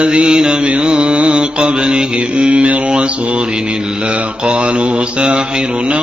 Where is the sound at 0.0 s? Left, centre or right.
Right.